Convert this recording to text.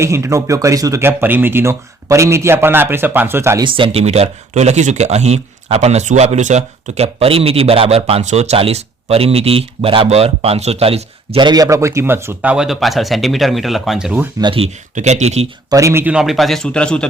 હિન્ટનો ઉપયોગ કરીશું? તો કે પરિમિતિનો. પરિમિતિ આપણને આપેલી છે 540 સેન્ટીમીટર. તો એ લખીશું કે અહીં આપણને શું આપેલું છે? તો કે પરિમિતિ બરાબર 540. પરિમિતિ બરાબર 540. જ્યારે બી આપણે કોઈ કિંમત શોધતા હોય તો પાછળ સેન્ટીમીટર, મીટર લખવાની જરૂર નથી. તો કે તેથી પરિમિતિનું આપણી પાસે સૂત્ર શું?